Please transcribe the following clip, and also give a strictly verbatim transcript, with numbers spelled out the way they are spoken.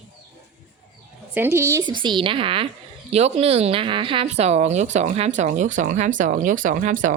เส้นที่ ยี่สิบสี่ นะคะ ยกหนึ่งนะคะ ข้าม สอง ยก สอง ข้าม สอง ยก สอง ข้าม สอง ยก สอง ข้าม